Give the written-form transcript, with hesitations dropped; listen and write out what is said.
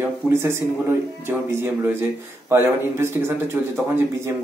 যেমন পুলিশের সিনগুলো যেমন বিজিএম রয়েছে, বা যখন ইনভেস্টিগেশনটা চলছে তখন যে বিজিএম।